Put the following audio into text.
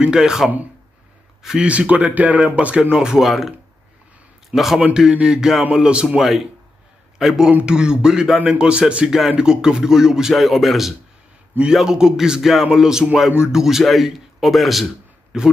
Bi nga koy xam fii si côté terrain basket Nord Foire, nga xamante ni gaamal la sumuwaay, ay borom tur yu bëri daan nañ ko seet si gaan, di ko këf, di ko yóbbu si ay auberge. Ñu yàgg ko gis gaamal la sumuwaay muy dugg si ay auberge. Di fa.